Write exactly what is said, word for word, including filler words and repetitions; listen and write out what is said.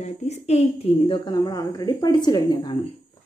That is eighteen. ഇതൊക്കെ നമ്മൾ already പഠിച്ചു കഴിഞ്ഞതാണ്.